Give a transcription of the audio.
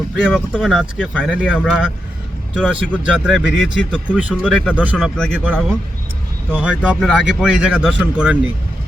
প্রিয় ভক্তগণ, আজকে ফাইনালি আমরা 84 কোশ যাত্রায় বেরিয়েছি। তো খুবই সুন্দর একটা দর্শন আপনাকে করাবো। তো হয়তো আপনার আগে পরে এই জায়গা দর্শন করেননি।